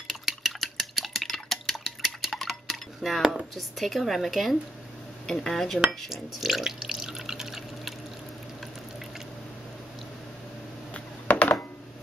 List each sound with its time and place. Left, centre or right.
0.1 s a sound: centre
3.2 s speech: centre
6.0 s drip: centre
11.3 s computer keyboard: left